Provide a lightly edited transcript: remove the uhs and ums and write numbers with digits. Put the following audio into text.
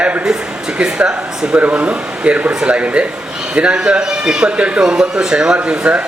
Diabetes ಚಿಕಿತ್ಸಾ ಶಿಬಿರವನ್ನು ಏರ್ಪಡಿಸಲಾಗಿದೆ. ದಿನಾಂಕ 28/9 ಶನಿವಾರ ದಿವಸ.